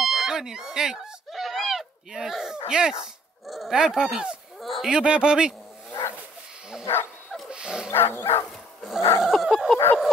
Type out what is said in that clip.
Goodness sakes. Yes, yes. Bad puppies. Are you a bad puppy?